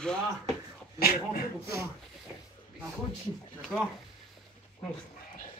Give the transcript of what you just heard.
Voilà, je vais rentrer pour faire un raunchy, d'accord? Donc,